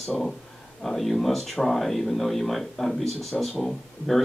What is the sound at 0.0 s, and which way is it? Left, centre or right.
Speech, centre.